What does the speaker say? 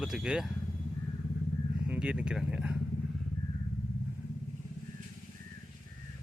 இங்கே நிற்கிறாங்க.